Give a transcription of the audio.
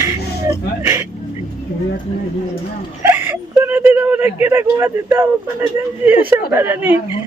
কোনোদিন আমরা কিরকম দিতাম, কোনোদিন জিজ্ঞাসা করেনি।